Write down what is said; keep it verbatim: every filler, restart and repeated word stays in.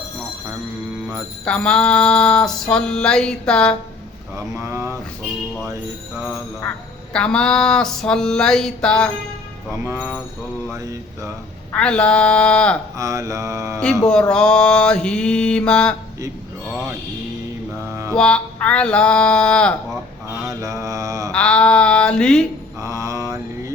মুহাম্মদ। কামা সাল্লাইতা। কামা সাল্লাইতা আলা। কামা সাল্লাইতা। কামা সাল্লাইতা। আলা। আলা। ইব্রাহিমা। ইব্রাহিমা। ওয়া আলা। ওয়া আলা। আলি। আলি।